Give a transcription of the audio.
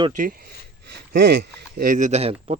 হ্যাঁ, এই যে দেখেন।